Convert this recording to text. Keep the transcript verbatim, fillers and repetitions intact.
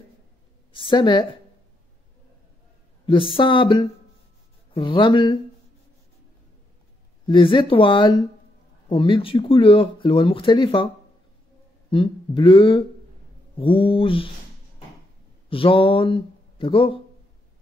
السماء، le sable الرمل، les étoiles en multicouleurs ألوان مختلفة، bleu, rouge, jaune, d'accord.